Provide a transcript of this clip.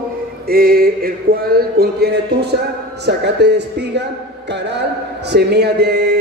El cual contiene tusa, zacate de espiga, caral, semilla de